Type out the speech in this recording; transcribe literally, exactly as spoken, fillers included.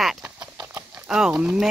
Oh, man.